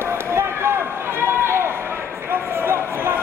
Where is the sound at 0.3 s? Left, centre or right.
Right.